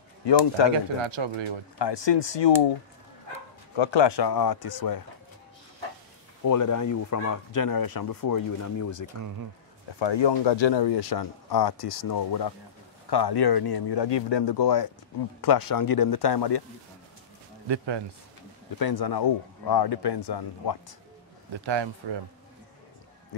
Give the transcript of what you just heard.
Young talent. I get inna trouble, youth. Alright, since you go clash an artist weh older than you from a generation before you inna music, if a younger generation artist now woulda call your name, you'da give dem the go ahead, clash and give dem the time of day? Depends. Depends on who, or depends on what? The time frame.